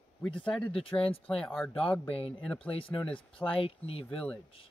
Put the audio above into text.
We decided to transplant our dogbane in a place known as Plaikni Village.